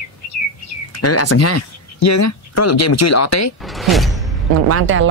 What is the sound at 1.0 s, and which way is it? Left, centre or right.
Speech, left.